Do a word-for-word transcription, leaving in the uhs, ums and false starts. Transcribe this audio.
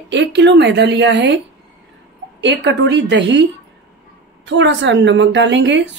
एक किलो मैदा लिया है, एक कटोरी दही, थोड़ा सा नमक डालेंगे।